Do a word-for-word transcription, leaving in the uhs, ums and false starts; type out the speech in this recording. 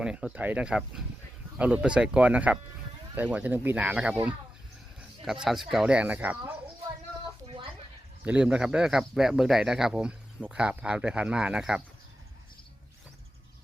นี่รถไถนะครับ เอารถไปใส่ก่อนนะครับใส่งวดที่หนึ่งปีหน้านะครับ ผม กับสามสิบเก้าแรงนะครับ อย่าลืมนะครับเด้อครับแวะเบิกได้นะครับ ผมลูกค้าผ่านไปผ่านมานะครับ